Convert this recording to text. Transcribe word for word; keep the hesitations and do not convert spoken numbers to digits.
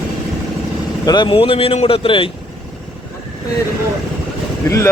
എടാ, മൂന്ന് മീനും കൂടെ എത്രയായി? ഇല്ല.